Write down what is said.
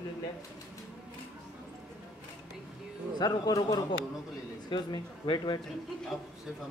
Sir रुको रुको रुको। दोनों को ले लेंगे। Excuse me, wait wait. आप सिर्फ।